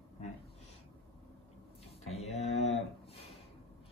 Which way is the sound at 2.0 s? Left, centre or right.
Left.